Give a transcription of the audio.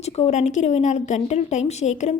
కోవడానికి 24 గంటలు టైం శేఖరం.